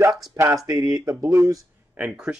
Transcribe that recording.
Ducks, past 88, the Blues, and Christian.